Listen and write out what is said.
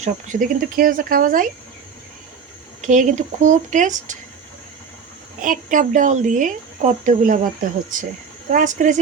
সব কিছুতে কিন্তু খেয়ে খাওয়া যায়, খেয়ে কিন্তু খুব টেস্ট। এক কাপ ডাল দিয়ে কতগুলো ভর্তা হচ্ছে। তো আজকের।